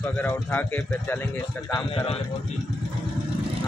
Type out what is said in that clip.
वगैरह उठा के फिर चलेंगे इसका काम करवाने।